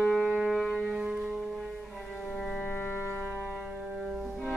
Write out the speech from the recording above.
(no speech)